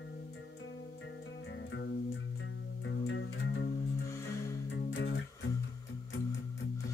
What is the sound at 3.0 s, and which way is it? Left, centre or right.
Music, left.